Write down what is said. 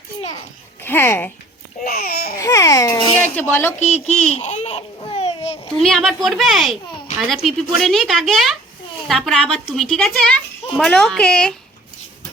হ্যাঁ হ্যাঁ। কি হয়েছে বলো, কি কি তুমি আবার পড়বে? আচ্ছা, পিপি পড়ে নিক আগে, তারপরে আবার তুমি, ঠিক আছে? বলো ওকে।